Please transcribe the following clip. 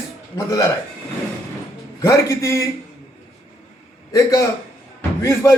मतदार आहे. घर किती? एक 20 बाय.